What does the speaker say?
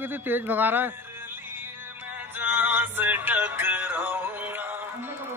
कितनी तेज भगा रहा है।